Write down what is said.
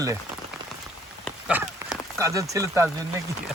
কাজের ছেলে তার জন্য কি?